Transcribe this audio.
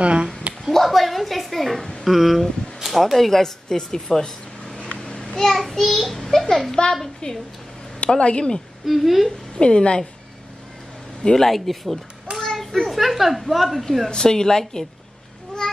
What? But you want to taste it? I want you guys to taste it first. Yeah, see? It's like barbecue. Ola, give me. Give me the knife. Do you like the food? It tastes like barbecue. So you like it?